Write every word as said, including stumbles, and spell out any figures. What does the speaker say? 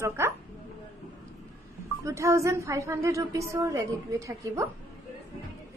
টকা। Two thousand five hundred ৰুপিজৰ ready to থাকিব।